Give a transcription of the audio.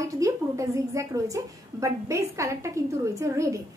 দিয়ে পুরোটা জিগজ্যাগ রয়েছে, বাট বেস কালারটা কিন্তু রয়েছে রেডে।